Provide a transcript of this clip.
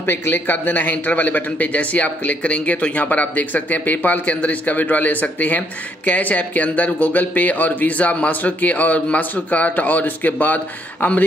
पे क्लिक कर देना है। इंटर वाले बटन पे जैसे ही आप क्लिक करेंगे तो यहाँ पर आप देख सकते हैं पेपाल के अंदर इसका विड्रॉ ले सकते हैं, कैश ऐप के अंदर, गूगल पे और वीज़ा, मास्टर के और मास्टर कार्ड और इसके बाद।